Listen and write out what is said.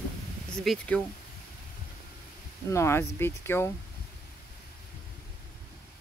Zbytkių. No, zbytkių.